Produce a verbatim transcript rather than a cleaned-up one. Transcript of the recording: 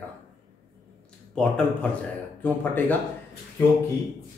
Bottle फट जाएगा। क्यों फटेगा? क्योंकि।